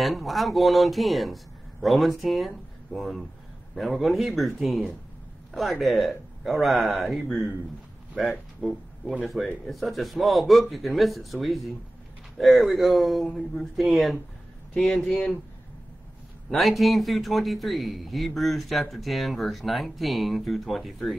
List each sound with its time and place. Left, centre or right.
0.0 s a man's voice: centre
9.4 s speech: centre
9.7 s a man's voice: centre
14.7 s speech: centre
16.4 s a man's voice: centre